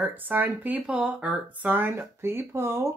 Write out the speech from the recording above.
Earth sign people, earth sign people.